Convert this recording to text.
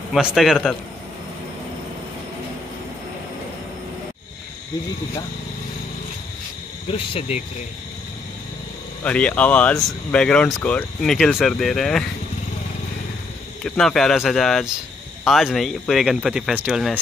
मस्त करतात। बीजीपी का दृश्य देख रहे हैं। और ये आवाज़ background score Nikhil sir दे रहे हैं। कितना प्यारा सजा आज, आज नहीं पूरे गणपति फेस्टिवल में।